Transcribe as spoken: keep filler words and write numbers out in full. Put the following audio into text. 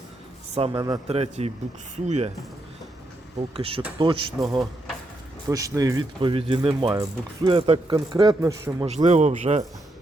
Саме на третій буксує. Поки що точного, точної відповіді немає. Буксує так конкретно, що, можливо, вже.